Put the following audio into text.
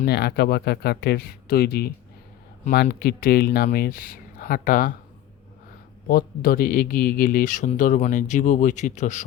আঁকাবাঁকা কাঠের তৈরি মানকি ট্রেইল নামের হাঁটা পথ ধরে এগিয়ে গেলে সুন্দরবনের জীববৈচিত্র্য।